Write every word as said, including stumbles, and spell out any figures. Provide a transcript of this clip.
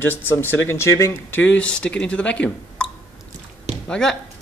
Just some silicone tubing to stick it into the vacuum. Like that.